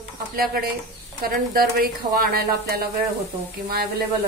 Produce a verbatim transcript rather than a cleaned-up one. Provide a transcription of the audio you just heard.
आपल्याकडे, कारण दरवेळी खवा आणायला आपल्याला वेळ होतो किंवा अवेलेबल.